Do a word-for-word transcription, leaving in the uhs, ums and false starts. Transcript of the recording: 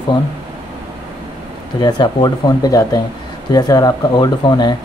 Phone. तो जैसे आप ओल्ड फ़ोन पे जाते हैं, तो जैसे अगर आपका ओल्ड फ़ोन है।